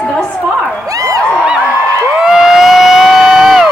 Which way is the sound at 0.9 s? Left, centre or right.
Right.